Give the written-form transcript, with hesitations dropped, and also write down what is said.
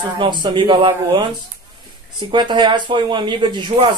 Os nossos amigos alagoanos. R$ 50 foi uma amiga de Juazeiro.